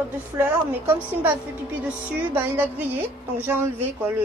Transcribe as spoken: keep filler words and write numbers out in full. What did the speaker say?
De fleurs, mais comme Simba fait pipi dessus, ben il a grillé. Donc j'ai enlevé quoi, le